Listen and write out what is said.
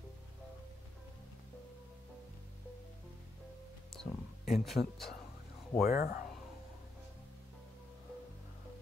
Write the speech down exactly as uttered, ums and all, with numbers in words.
Some infant wear.